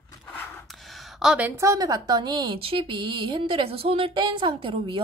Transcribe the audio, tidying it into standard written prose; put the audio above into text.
맨 처음에 봤더니 칩이 핸들에서 손을 뗀 상태로.